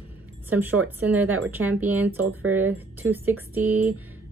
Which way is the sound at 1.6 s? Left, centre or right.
Right.